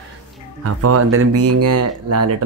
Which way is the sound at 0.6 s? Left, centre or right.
Right.